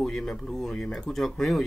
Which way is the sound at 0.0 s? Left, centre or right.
Centre.